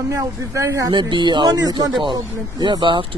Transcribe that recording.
Me, I will be very happy. Money is Maybe I'll make a not the call. problem, please. Yeah, but I have to.